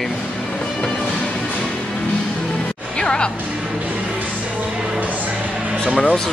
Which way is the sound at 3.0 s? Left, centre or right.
Left.